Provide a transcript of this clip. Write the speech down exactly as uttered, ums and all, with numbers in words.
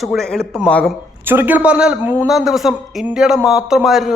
കൂടെ എളുപ്പമാകും. ചുരുക്കി പറഞ്ഞാൽ മൂന്നാം ദിവസം ഇന്ത്യയുടെ മാത്രമായിരുന്നു.